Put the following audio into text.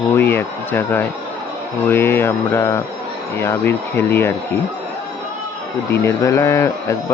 হই এক জায়গায় হয়ে আমরা এই আবির খেলি আর কি। তো দিনের বেলায় একবার।